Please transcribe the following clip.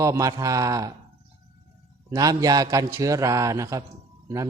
ก็มาทา น้ำยากันเชื้อรานะครับน้ำ